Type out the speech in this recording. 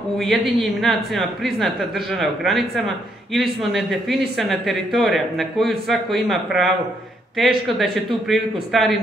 U Ujedinjenim nacijama priznata država u granicama ili smo nedefinisana teritorija na koju svako ima pravo. Teško da će tu priliku stari.